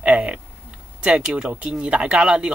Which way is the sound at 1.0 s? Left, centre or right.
Right.